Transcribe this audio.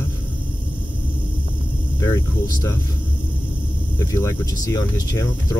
Very cool stuff. If you like what you see on his channel, throw